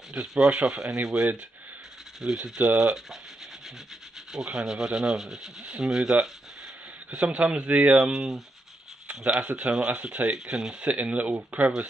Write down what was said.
Just brush off any weird loose dirt, or kind of, I don't know, smooth that. Because sometimes the acetone or acetate can sit in little crevices.